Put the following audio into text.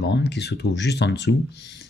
Qui se trouve juste en dessous.